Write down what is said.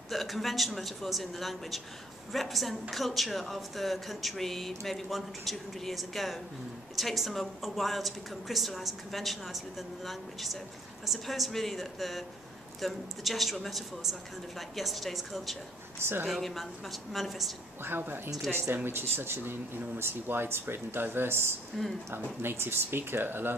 The conventional metaphors in the language represent culture of the country maybe 100, 200 years ago. It takes them a while to become crystallized and conventionalized within the language. So I suppose really that the gestural metaphors are kind of like yesterday's culture being manifested. Well, how about English then, which is such an enormously widespread and diverse native speaker alone?